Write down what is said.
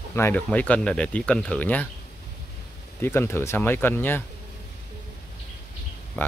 Này được mấy cân rồi để tí cân thử nhá. Tí cân thử xem mấy cân nhá. Bà.